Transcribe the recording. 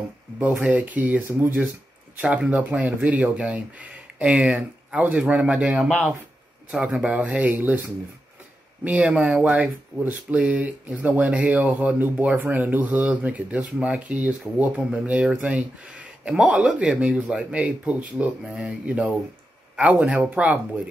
Both had kids, and we were just chopping it up playing a video game. And I was just running my damn mouth talking about, hey, listen, me and my wife would have split. There's no way in the hell her new boyfriend, her new husband could discipline my kids, could whoop them and everything. And Mark looked at me, he was like, hey, Pooch, look, man, you know, I wouldn't have a problem with it.